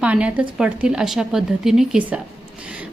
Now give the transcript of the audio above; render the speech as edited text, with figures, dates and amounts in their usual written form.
पाण्यातच पडतील अशा पद्धतीने किसा.